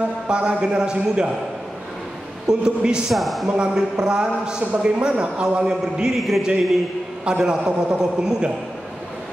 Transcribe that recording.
Para generasi muda untuk bisa mengambil peran sebagaimana awalnya berdiri gereja ini adalah tokoh-tokoh pemuda.